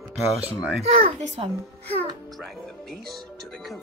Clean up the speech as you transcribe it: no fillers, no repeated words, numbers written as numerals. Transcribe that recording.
Personally. This one. Drag the piece to the correct.